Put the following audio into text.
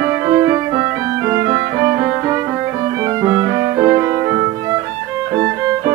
(no speech)